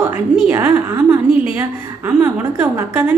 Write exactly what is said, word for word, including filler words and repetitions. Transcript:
அண்ணியா? ஆமாம் அண்ணி இல்லையா? ஆமாம், உனக்கு அவங்க அக்கா தானே.